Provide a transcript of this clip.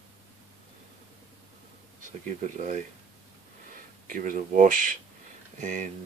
So give it a wash, and